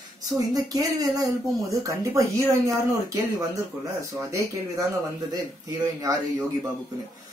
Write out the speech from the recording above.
So இந்த கேள்வி எல்லாம் எழுப்பும் போது கண்டிப்பா ஹீரோயின் யாருன்னு ஒரு கேள்வி வந்திருக்கும்ல. ஸோ அதே கேள்வி தாங்க வந்தது, ஹீரோயின் யாரு யோகி பாபுக்குன்னு.